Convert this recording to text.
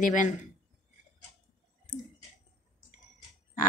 দিবেন।